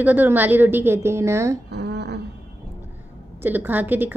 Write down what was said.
को तो रुमाली रोटी कहते हैं ना। हाँ। चलो खा के दिखा।